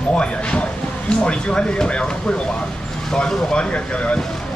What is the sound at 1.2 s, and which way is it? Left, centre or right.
Speech, left.